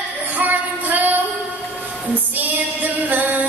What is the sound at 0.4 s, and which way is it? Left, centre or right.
Music, right.